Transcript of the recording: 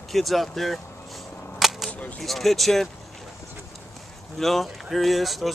Kids out there. He's pitching. You know, here he is. Throws.